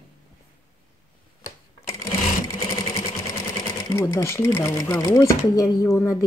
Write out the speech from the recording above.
Вот дошли до уголочка, я его